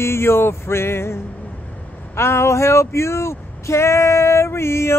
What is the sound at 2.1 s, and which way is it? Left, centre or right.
Speech, left.